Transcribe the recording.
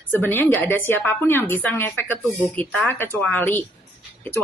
Sebenarnya nggak ada siapapun yang bisa ngefek ke tubuh kita kecuali.